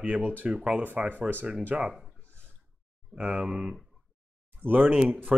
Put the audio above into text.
Be able to qualify for a certain job. Learning, for